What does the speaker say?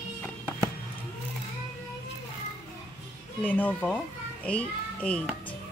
Lenovo A8.